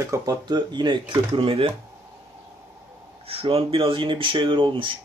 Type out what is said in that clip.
Kapattı. Yine köpürmedi. Şu an biraz yine bir şeyler olmuş.